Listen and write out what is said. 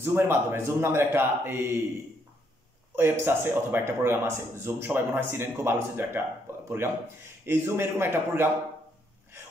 জুমের মাধ্যমে, জুম নামের একটা এই ওয়েবস আছে অথবা একটা প্রোগ্রাম আছে, জুম সবাই মনে হয় চিনেন, খুব আলোচিত একটা প্রোগ্রাম। এই জুম এরকম একটা প্রোগ্রাম।